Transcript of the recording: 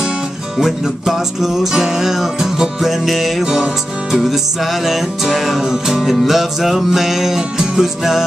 When the bars close down, oh, Brandy walks through the silent town and loves a man who's not.